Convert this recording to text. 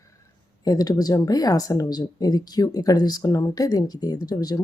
ఎదుటి భుజం బై ఆసన్న భుజం. ఇది క్యూ ఇక్కడ తీసుకున్నామంటే దీనికి ఇది ఎదుటి భుజము.